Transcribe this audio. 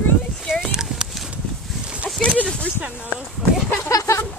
Really scare you? I scared you the first time though. That was funny.